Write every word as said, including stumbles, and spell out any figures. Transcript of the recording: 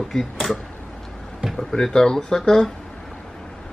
Poquito. Apretamos acá.